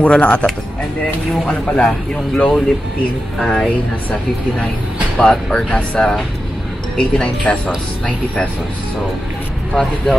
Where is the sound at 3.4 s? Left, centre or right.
Centre.